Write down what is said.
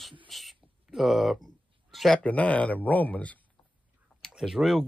Chapter 9 of Romans is real.